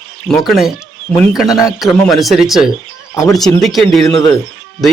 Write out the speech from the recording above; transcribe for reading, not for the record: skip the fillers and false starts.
നോക്കണേ, മുൻഗണനാക്രമം അനുസരിച്ച് അവർ ചിന്തിക്കേണ്ടിയിരുന്നത്.